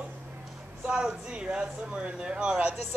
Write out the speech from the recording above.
Solid Z, right? Somewhere in there. All right. This.